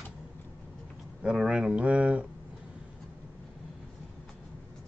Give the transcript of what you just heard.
Gotta random that.